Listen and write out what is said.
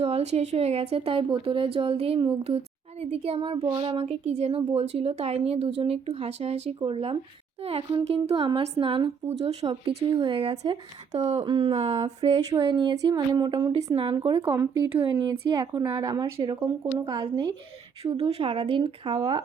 জল শেষ হয়ে গেছে, তাই বোতলের জল দিয়েই মুখ ধুচ্ছি। আর এদিকে আমার বর আমাকে কী যেন বলছিল, তাই নিয়ে দুজনে একটু হাসাহাসি করলাম। তো এখন কিন্তু আমার স্নান পুজো সব কিছুই হয়ে গেছে। তো ফ্রেশ হয়ে নিয়েছি, মানে মোটামুটি স্নান করে কমপ্লিট হয়ে নিয়েছি। এখন আর আমার সেরকম কোনো কাজ নেই, শুধু সারাদিন খাওয়া।